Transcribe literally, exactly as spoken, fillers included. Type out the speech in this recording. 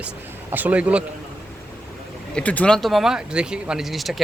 আসলে এগুলো একটু ঝুলান তো মামা, একটু দেখি মানে জিনিসটা।